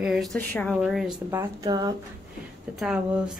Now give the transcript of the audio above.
Here's the shower, here's the bathtub, the towels.